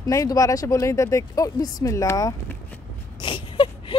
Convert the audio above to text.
नहीं, दोबारा से बोले, इधर देख। ओ बिस्मिल्लाह।